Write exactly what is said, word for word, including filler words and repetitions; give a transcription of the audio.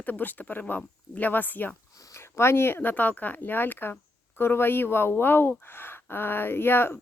Борщ тепер вам. Для вас я. Пані Наталка Лялька, Короваї вау-вау. А, Я.